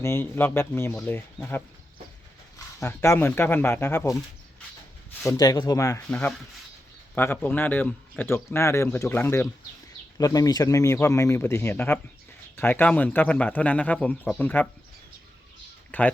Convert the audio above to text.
นี้ล็อกแบตมีหมดเลยนะครับ อ่ะ99,000 บาทนะครับผม สนใจก็โทรมานะครับ ฝากระโปรงหน้าเดิม กระจกหน้าเดิม กระจกหลังเดิม รถไม่มีชนไม่มีความไม่มีอุบัติเหตุนะครับ ขาย 99,000 บาทเท่านั้นนะครับผม ขอบคุณครับ ขาย